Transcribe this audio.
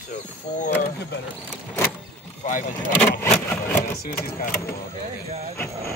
So 4, 5 is As soon as he's past 4, I'll go again.